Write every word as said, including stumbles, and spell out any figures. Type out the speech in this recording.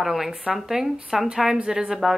Modeling something. Sometimes it is about